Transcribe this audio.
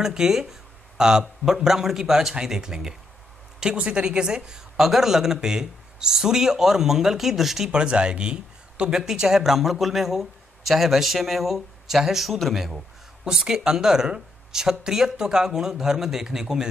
ब्राह्मण की परछाई देख लेंगे। ठीक उसी तरीके से अगर लग्न पे सूर्य और मंगल की दृष्टि पड़ जाएगी तो व्यक्ति चाहे ब्राह्मण कुल में हो, चाहे वैश्य में हो, चाहे शूद्र में हो, उसके अंदर क्षत्रियत्व का गुण धर्म देखने को मिल।